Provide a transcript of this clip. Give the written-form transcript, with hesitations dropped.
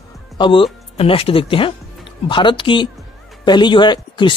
अब नेक्स्ट देखते हैं, भारत की पहली जो है कृषि।